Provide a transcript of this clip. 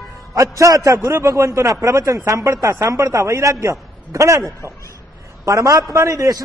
અચ્છા અચ્છા ગુરુ ભગવંતોના પ્રવચન સાંભળતા સાંભળતા વૈરાગ્ય ઘણા થયો. પરમાત્માની દેશના.